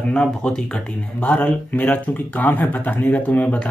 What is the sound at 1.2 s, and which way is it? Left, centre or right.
Speech, left.